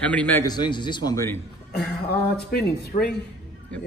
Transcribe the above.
How many magazines has this one been in? It's been in three. Yep.